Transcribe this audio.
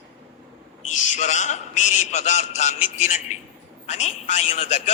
ఈశ్వర, మీరు ఈ పదార్థాన్ని తినండి అని ఆయన దగ్గర.